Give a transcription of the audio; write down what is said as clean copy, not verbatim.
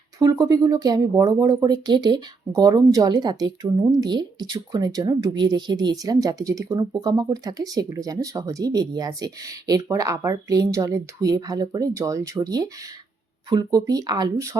ফুলকপিগুলোকে আমি বড় বড় করে কেটে গরম জলে তাতে একটু নুন দিয়ে কিছুক্ষণের জন্য ডুবিয়ে রেখে দিয়েছিলাম, যাতে যদি কোনো পোকামাকড় থাকে সেগুলো যেন সহজেই বেরিয়ে আসে। এরপর আবার প্লেন জলে ধুয়ে ভালো করে জল ঝরিয়ে ফুলকপি, আলু সব।